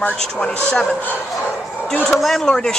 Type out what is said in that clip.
March 27th. Due to landlord issues.